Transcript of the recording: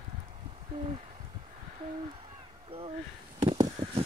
2, 3, go.